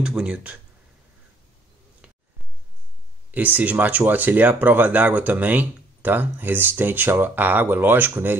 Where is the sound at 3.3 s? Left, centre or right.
Right.